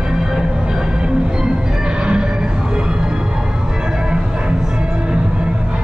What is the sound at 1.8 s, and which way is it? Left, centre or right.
Music, right.